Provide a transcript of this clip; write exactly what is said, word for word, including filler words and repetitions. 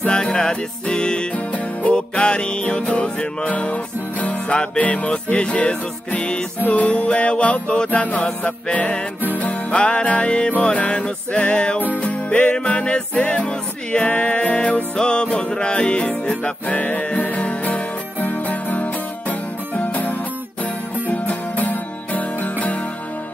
Agradecer o carinho dos irmãos. Sabemos que Jesus Cristo é o autor da nossa fé. Para ir morar no céu, permanecemos fiel, somos raízes da fé.